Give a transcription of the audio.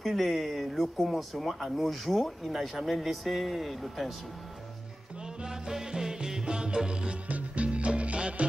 Depuis le commencement à nos jours, il n'a jamais laissé le pinceau.